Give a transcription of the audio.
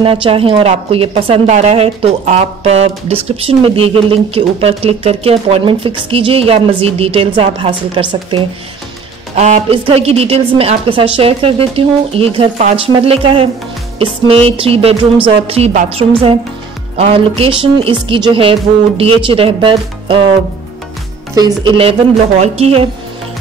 चाहें और आपको ये पसंद आ रहा है तो आप डिस्क्रिप्शन में दिए गए लिंक के ऊपर क्लिक करके अपॉइंटमेंट फिक्स कीजिए या मज़ीद डिटेल्स आप हासिल कर सकते हैं। आप इस घर की डिटेल्स मैं आपके साथ शेयर कर देती हूँ। ये घर 5 मरले का है, इसमें 3 बेडरूम्स और 3 बाथरूम्स हैं। लोकेशन इसकी जो है वो DHA रहबर फेज़ 11 लाहौर की है।